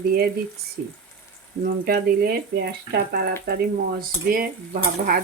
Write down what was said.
দিয়ে দিচ্ছি। নুনটা দিলে পেঁয়াজটা তাড়াতাড়ি মজবে।